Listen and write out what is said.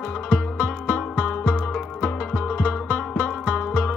(no speech)